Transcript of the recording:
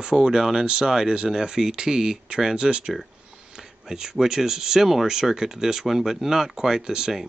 Down inside is an FET transistor, which is similar circuit to this one, but not quite the same.